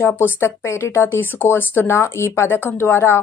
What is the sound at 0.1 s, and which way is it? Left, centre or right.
A woman's voice, left.